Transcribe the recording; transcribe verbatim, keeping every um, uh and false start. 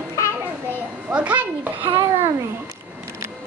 拍了没有？我看你拍了没？